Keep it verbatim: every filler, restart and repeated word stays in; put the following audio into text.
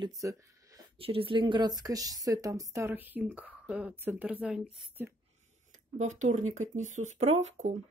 Улице через Ленинградское шоссе, там в Старых Химках, центр занятости. Во вторник отнесу справку.